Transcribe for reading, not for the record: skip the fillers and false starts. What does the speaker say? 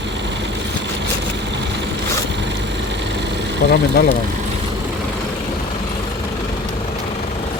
바람에 날아갑니다.